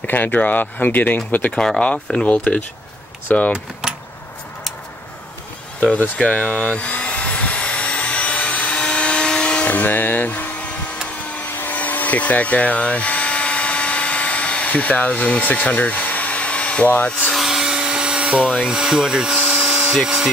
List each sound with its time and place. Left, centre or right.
0.0 s speech: left
1.5 s speech: centre; by 3.5 s left
6.1 s vehicle: centre
11.6 s a sound: left
16.9 s speech: left
17.3 s vacuum cleaner: centre
18.6 s speech: centre